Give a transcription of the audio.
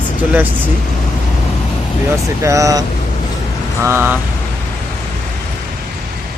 চলে আসছি ভিউয়ার্স। এটা।